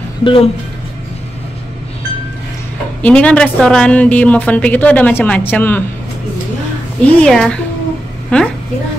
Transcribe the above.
Belum. Ini kan restoran di Movenpick itu ada macam-macam. Iya. Hah?